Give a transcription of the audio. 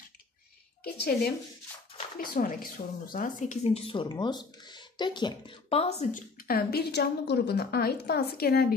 Geçelim bir sonraki sorumuza. 8. sorumuz. Diyor ki bir canlı grubuna ait bazı genel